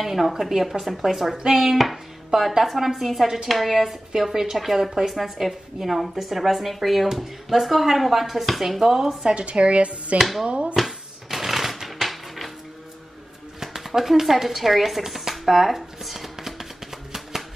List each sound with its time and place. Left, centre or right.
0.0 s a woman's voice: centre
9.2 s speech: right
10.1 s a woman's voice: centre
10.4 s speech: right
10.8 s typewriter: centre
13.6 s speech: centre